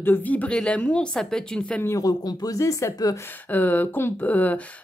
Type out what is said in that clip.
vibrer l'amour. Ça peut être une famille recomposée, ça peut